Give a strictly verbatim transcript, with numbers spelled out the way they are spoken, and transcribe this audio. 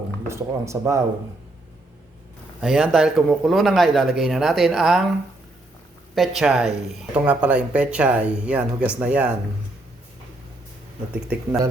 Gusto ko ang sabaw. Ayan, dahil kumukulo na nga, ilalagay na natin ang pechay. Ito nga pala yung pechay. Yan, hugas na yan. Natiktik na.